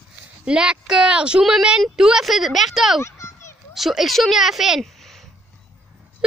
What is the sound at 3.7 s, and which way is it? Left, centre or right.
Speech, centre.